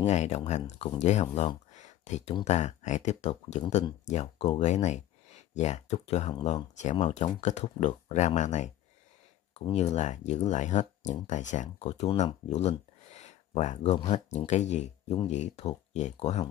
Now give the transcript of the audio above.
Những ai đồng hành cùng với Hồng Loan thì chúng ta hãy tiếp tục vững tin vào cô gái này và chúc cho Hồng Loan sẽ mau chóng kết thúc được drama này, cũng như là giữ lại hết những tài sản của chú Năm Vũ Linh và gom hết những cái gì vốn dĩ thuộc về của Hồng.